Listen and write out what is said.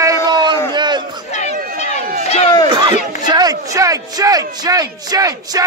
On, yes. Shame, shame, shame, shame, shame, shame.